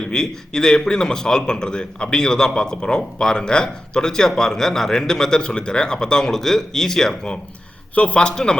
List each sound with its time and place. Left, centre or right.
0.1 s a man's voice: centre
7.9 s a man's voice: left
8.2 s a man's voice: centre